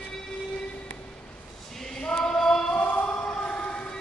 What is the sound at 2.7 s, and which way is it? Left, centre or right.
Music, left.